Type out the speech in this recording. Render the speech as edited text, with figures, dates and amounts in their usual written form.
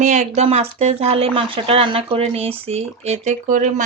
আমি একদম আস্তে ঝালে মাংসটা রান্না করে নিয়েছি, এতে করে।